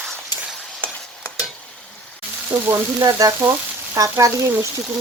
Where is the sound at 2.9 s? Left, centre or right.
Right.